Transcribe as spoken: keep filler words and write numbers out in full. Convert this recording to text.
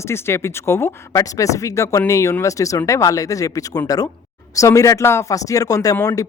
చేయించుకోవు, but స్పెసిఫిక్గా కొన్ని universities ఉంటాయి, వాళ్ళైతే చేయించుకుంటారు. సో మీరు అట్లా ఫస్ట్ ఇయర్ కొంత అమౌంట్.